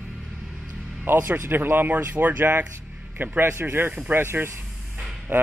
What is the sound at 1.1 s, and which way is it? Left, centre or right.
A man's voice, right.